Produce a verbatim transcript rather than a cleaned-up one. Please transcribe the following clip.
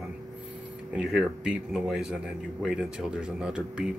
And you hear a beep noise, and then you wait until there's another beep.